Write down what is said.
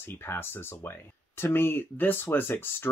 He passes away. To me, this was extremely